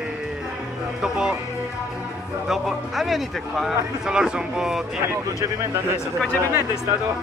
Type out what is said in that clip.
Dopo, ah, venite qua, loro sono un po' timidi. Il concepimento è stato.